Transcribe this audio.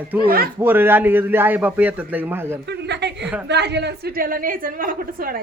तू पोर आली गेली, आई बाप येतात लगे महागन. नाही, दाजीला सुट्याला न्यायचं आणि मला कुठं सोडायचं.